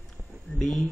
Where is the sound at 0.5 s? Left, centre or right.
Centre.